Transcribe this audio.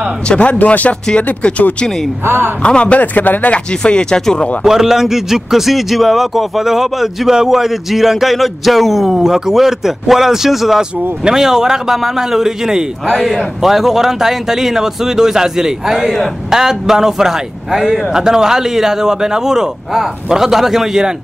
Jabhadduna shartiyo dhibka joojinayn ama beledka dhani dhagax jiifa iyo jaajuur noqda. War lanki jugkasii jibaaba koofade hob ad jibaabu ayda jiiraanka ino jaw haka weerta walaad shin sidaasu. Nimanyahow, waraaq baa maalmahan la wareejinayey oo ay ku qoran tahay in taliyihii nabad sugidda uu iscasilay. Aad baan u farxay. Haddana waxaa la yidhaahday waa been abuuro, warqaddu waxba kama jiraan.